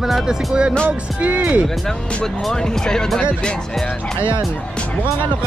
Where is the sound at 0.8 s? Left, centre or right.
Right.